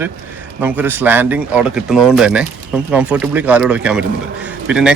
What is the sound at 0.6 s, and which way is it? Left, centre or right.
Speech, centre.